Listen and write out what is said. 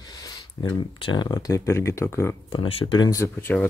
Ir čia va taip irgi tokiu panašiu principu, čia va.